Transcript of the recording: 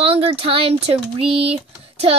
Longer time to